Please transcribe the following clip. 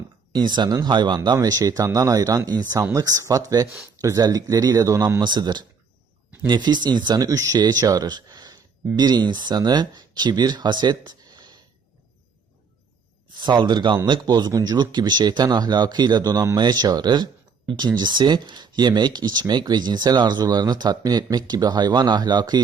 İnsanın hayvandan ve şeytandan ayıran insanlık sıfat ve özellikleriyle donanmasıdır. Nefis insanı üç şeye çağırır. Bir insanı kibir, haset, saldırganlık, bozgunculuk gibi şeytan ahlakıyla donanmaya çağırır. İkincisi yemek, içmek ve cinsel arzularını tatmin etmek gibi hayvan ahlakı.